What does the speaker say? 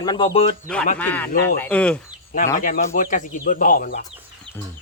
มันบ่เบิด นวด มากินโลด เออ น้ำมันยันมันเบิดจะสิกินเบิดบ่มันวะ